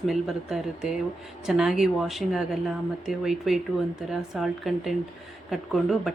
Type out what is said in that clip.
Smell ಬರ್ತಾ ಇರುತ್ತೆ, ಚೆನ್ನಾಗಿ ವಾಷಿಂಗ್ ಆಗಲ್ಲ, ಮತ್ತು ವೈಟ್ ವೈಟು ಒಂಥರ ಸಾಲ್ಟ್ ಕಂಟೆಂಟ್ ಕಟ್ಕೊಂಡು.